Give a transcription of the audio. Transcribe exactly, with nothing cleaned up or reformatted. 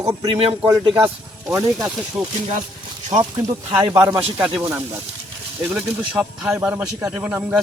এরকম premium quality গাছ অনেক আছে, শৌখিন গাছ, সব কিন্তু থাই বারোমাসি কাটিমন আম গাছ। এগুলো কিন্তু সব থাই বারোমাসি কাটিমন আম গাছ।